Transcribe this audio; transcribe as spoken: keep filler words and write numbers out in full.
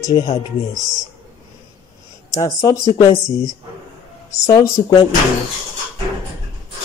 Hardwares. That subsequently, subsequently.